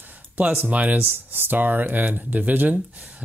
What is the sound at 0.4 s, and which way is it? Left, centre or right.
Speech, right.